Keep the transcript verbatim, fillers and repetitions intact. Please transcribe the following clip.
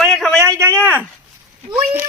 ખવડાવી દે ને.